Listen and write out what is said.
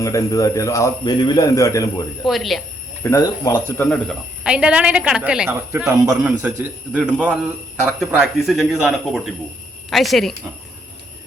ഇങ്ങോട്ട് എന്ത് കാട്ടിയാലും ആ വലിവില എന്ത് കാട്ടിയാലും പോരില്ല. പോരില്ല. പിന്നെ അത് വളച്ചിട്ട് തന്നെ എടുക്കണം. അതിന്റെ അതാണ് അതിന്റെ കണക്കല്ലേ? കറക്റ്റ് ടെമ്പറിനനുസരിച്ച് ഇത് ഇടുമ്പോൾ കറക്റ്റ് പ്രാക്ടീസ് ഇല്ലെങ്കിൽ സാധനമൊക്കെ പൊട്ടിപ്പോവും. അത് ശരി.